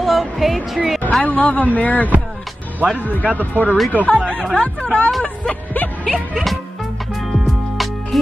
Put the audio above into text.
Fellow patriot. I love America. Why does it got the Puerto Rico flag on it? That's what I was saying.